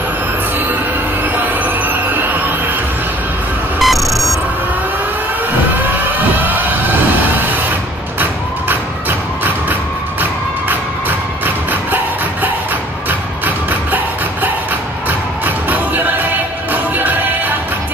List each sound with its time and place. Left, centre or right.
1.3 s train: right
3.8 s music: centre
6.4 s vehicle: right
10.7 s music: right
13.7 s music: right